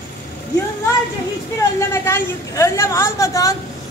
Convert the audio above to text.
Yıllarca hiçbir önlem almadan.